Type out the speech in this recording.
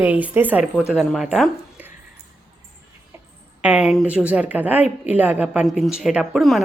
వేయిస్తే సరిపోతుంది అనమాట. అండ్ చూసారు కదా, ఇలాగ పంపించేటప్పుడు మనం.